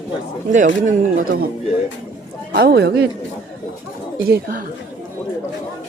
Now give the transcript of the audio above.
근데 여기 있는 것도 아우, 여기 이게가.